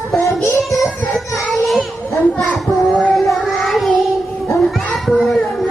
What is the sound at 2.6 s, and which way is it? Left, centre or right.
Child singing, centre.